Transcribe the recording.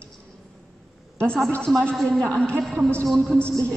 Das habe ich zum Beispiel in der Enquete-Kommission Künstliche